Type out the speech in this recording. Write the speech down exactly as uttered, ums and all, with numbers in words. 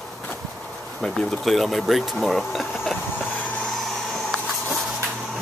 Might be able to play it on my break tomorrow.